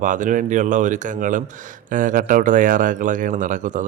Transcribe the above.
അപ്പോൾ അതിനുവേണ്ടിയുള്ള ഒരുക്കങ്ങളും കട്ടൗട്ട് തയ്യാറാക്കലൊക്കെയാണ് നടക്കുന്നത്.